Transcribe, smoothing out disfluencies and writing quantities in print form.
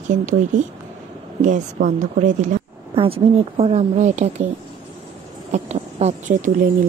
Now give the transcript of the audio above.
Chicken তৈরি। Gas বন্ধ করে দিলাম। 5 মিনিট পর আমরা এটাকে একটা পাত্রে তুলে নিলাম।